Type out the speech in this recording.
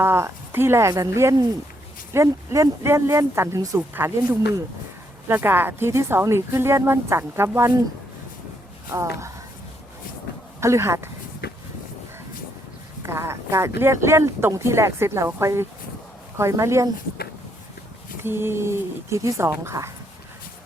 ที่แรกนั้นเรียนจันทร์ถึงศุกร์ค่ะเรียนทุกมื้อ แล้วก็ที่ที่สองนี่คือเรียนวันจันทร์กับวัน พฤหัส กะเรียนตรงที่แรกเสร็จแล้วค่อยมาเรียน ที่ที่สองค่ะ